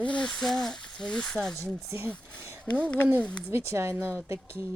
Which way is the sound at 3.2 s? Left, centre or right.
Left.